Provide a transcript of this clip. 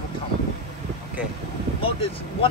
Tunnel. Okay. It's one.